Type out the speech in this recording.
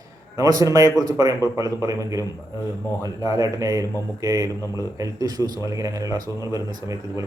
നമ്മൾ സിനിമയെക്കുറിച്ച് പറയുമ്പോൾ പലതും പറയുമെങ്കിലും മോഹൻ ലാലേട്ടനെ ആയാലും മമ്മൂക്കയായാലും നമ്മൾ ഹെൽത്ത് ഇഷ്യൂസും അല്ലെങ്കിൽ അങ്ങനെയുള്ള അസുഖങ്ങൾ വരുന്ന സമയത്ത് ഇതുപോലെ.